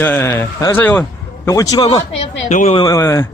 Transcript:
예. 그래서 요걸 찍어, 이거. 옆에, 옆에. 요거, 요거, 요거, 요거.